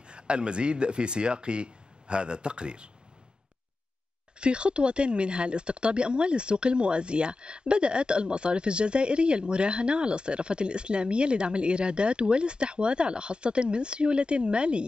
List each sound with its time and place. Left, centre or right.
0.0 s speech: right
4.4 s speech: right